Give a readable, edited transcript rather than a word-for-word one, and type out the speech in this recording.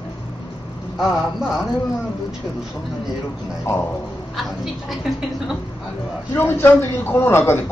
ああ、まああれはどっちかというとそんなにエロくない感じ。あれは。ひろみちゃん的にこの中で。